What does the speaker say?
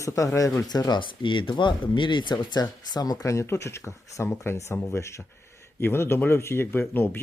Висота грає роль, це раз. І два, міряється оця сама крайня точечка, сама крайня, сама вища. І вони домальовують її якби, ну, об'єм.